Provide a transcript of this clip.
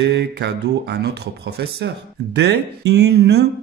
Cadeaux à notre professeur. D. Il ne